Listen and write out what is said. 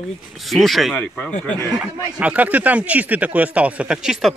Слушай, а как ты там чистый такой остался? Так чисто?